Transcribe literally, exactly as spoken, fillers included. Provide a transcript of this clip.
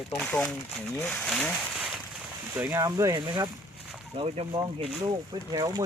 ตรงๆอย่างนี้เห็นไหม สวยงามด้วยเห็นไหมครับ เราจะมองเห็นลูกเป็นแถวหมด